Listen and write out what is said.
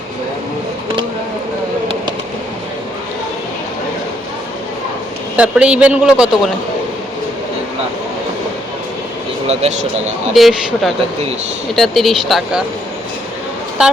তারপরে ইভেন্টগুলো কত করে? এগুলা 150 টাকা। 150 টাকা। এটা 30। এটা 30 টাকা।